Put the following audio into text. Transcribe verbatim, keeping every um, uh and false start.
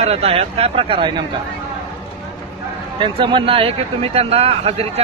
करत आहेत, काय प्रकार आहे नेमका? त्यांचं म्हणणं आहे की तुम्ही त्यांना हजेरीच्या.